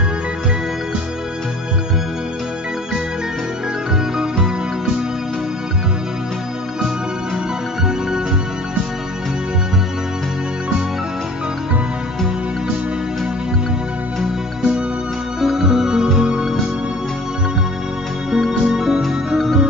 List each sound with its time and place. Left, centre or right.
15.4 s music: centre
18.3 s music: centre